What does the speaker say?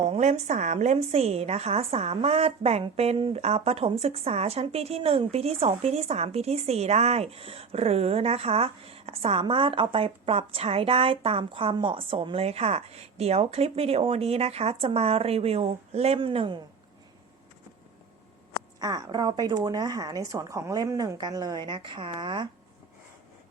เล่ม 3 เล่ม 4 นะคะ สามารถแบ่งเป็นประถมศึกษาชั้นปีที่ 1 ปีที่ 2 ปีที่ 3 ปีที่ 4 ได้ หรือนะคะสามารถเอาไปปรับใช้ได้ตามความเหมาะสมเลยค่ะ เดี๋ยวคลิปวิดีโอนี้นะคะจะมารีวิวเล่ม 1อ่ะเราไปดูเนื้อหาในส่วนของเล่ม 1 กันเลยนะคะ